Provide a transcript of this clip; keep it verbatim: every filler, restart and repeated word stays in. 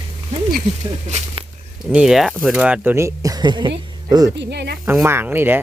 นี่แหละเพิ่นว่าตัวนี้ อันนี้ เออ ตีนใหญ่นะ อังหมางนี่แหละ.